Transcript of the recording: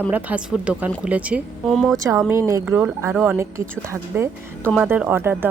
আমরা ফাস্টফুড দোকান খুলেছি। মোমো, chowmein, egg roll আরও অনেক কিছু থাকবে। তোমাদের অর্ডার।